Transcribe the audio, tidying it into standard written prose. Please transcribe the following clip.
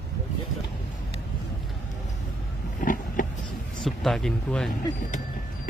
ซุปตากินกล้วย